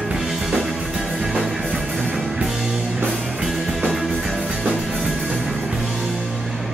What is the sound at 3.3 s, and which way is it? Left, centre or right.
Music, centre.